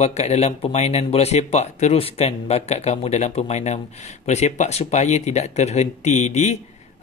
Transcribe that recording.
Bakat dalam permainan bola sepak, teruskan bakat kamu dalam permainan bola sepak supaya tidak terhenti di